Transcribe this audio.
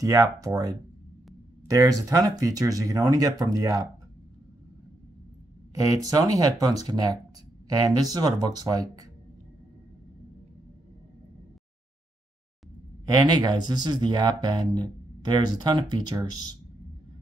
The app for it. There's a ton of features you can only get from the app. It's Sony Headphones Connect, and this is what it looks like. And hey guys, this is the app, and there's a ton of features.